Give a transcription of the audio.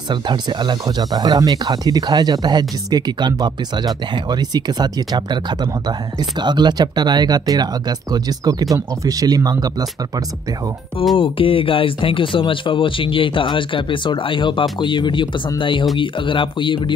Sir धड़ से अलग हो जाता है और हमें एक हाथी दिखाया जाता है जिसके कि कान वापस आ जाते हैं। और इसी के साथ ये चैप्टर खत्म होता है। इसका अगला चैप्टर आएगा 13 अगस्त को, जिसको कि तुम ऑफिशियली मांगा प्लस पर पढ़ सकते हो। Okay guys, thank you so much for watching. यही था आज का episode. I hope आपको ये वीडियो पसंद आई होगी। अगर आपको ये वीडियो